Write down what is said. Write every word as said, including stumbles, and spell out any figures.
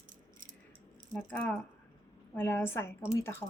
แล้วก็ เวลาเราใส่ก็มีตะขอ